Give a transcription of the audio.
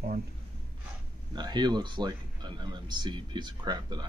Now he looks like an MMC piece of crap that I